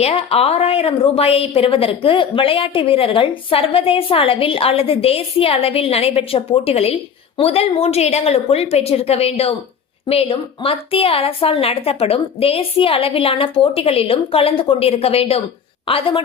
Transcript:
6000 ரூபாயை பெறுவதற்கு விளையாட்டு வீரர்கள் சர்வதேச அளவில் அல்லது தேசிய அளவில் நடைபெற்ற போட்டிகளில் முதல் 3 இடங்களுக்குள் பெற்றிருக்க வேண்டும். மேலும் மத்திய அரசால் நடத்தப்படும் தேசிய அளவிலான போட்டிகளிலும் கலந்து கொண்டிருக்க வேண்டும். அது.